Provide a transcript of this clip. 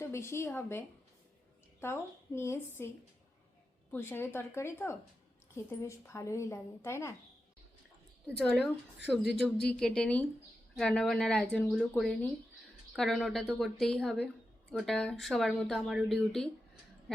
তো বেশিই হবে, তাও নিয়ে এসেছি। পুঁইশাকের তরকারি তো খেতে বেশ ভালোই লাগে, তাই না? তো চলো সবজি টবজি কেটে নিই, রান্নাবান্নার আয়োজনগুলো করে নিই, কারণ ওটা তো করতেই হবে, ওটা সবার মতো আমারও ডিউটি।